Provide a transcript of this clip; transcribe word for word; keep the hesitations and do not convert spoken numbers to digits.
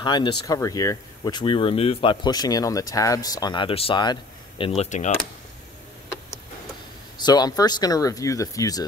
Behind this cover here, which we remove by pushing in on the tabs on either side and lifting up. So I'm first gonna review the fuses.